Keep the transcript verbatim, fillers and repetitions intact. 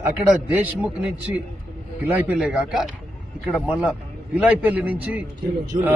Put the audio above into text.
అక్కడ దేశ్ముఖ్ నుంచి పిలాయిపల్లి కాక ఇక్కడ మళ్ళా పిలాయిపల్లి నుంచి.